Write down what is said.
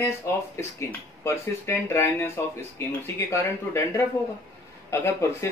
Of skin, persistent dryness of skin, उसी के कारण तो डैंड्रफ होगा। अगर